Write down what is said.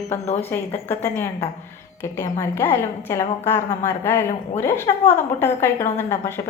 ദോശ ഇതൊക്കെ തന്നെയുണ്ടാ. കെട്ടിയന്മാർക്കായാലും ചില കാരണന്മാർക്കായാലും ഒരു കഷ്ണം ഗോതമ്പുട്ടൊക്കെ കഴിക്കണമെന്നുണ്ടാവും. പക്ഷെ.